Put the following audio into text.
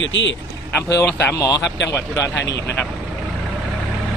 อยู่ที่อำเภอวังสามหมอครับจังหวัดอุดรธานีนะครับ